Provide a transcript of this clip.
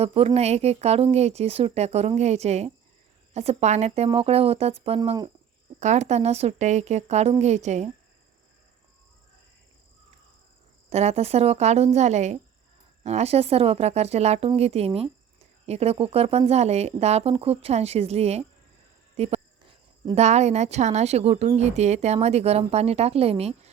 पूर्ण एक एक काढून घ्यायची, सुट्ट्या करून घ्यायचे. असं पाण्यात ते मोकळ्या होताच, पण मग काढताना सुट्ट्या एक एक काढून घ्यायचे. तर आता सर्व काढून झालं आहे. अशा सर्व प्रकारचे लाटून घेते मी. इकडे कुकर पण झालं आहे, डाळ पण खूप छान शिजली आहे. ती पण डाळ आहे ना छान अशी घोटून घेते. त्यामध्ये गरम पाणी टाकलं आहे मी.